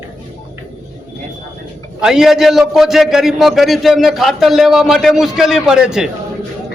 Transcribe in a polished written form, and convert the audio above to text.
અહીંયા જે લોકો છે, ગરીબમાં ગરીબ છે, એમને ખાતર લેવા માટે મુશ્કેલી પડે છે.